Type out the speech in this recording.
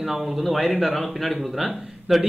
நான் உங்களுக்கு வந்து வயரிங் டயக்ராம் பின்னாடி கொடுக்குறேன். இந்த